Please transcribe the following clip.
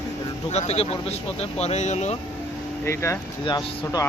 ঢোকা থেকে প্রবেশ পথে পরেই হলো এইটা, যে ছোট।